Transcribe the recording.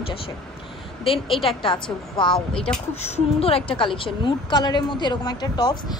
50-এ। দেন এটা একটা আছে, ওয়াও, এটা খুব সুন্দর একটা কালেকশন, নুড কালারের মধ্যে এরকম একটা টপস।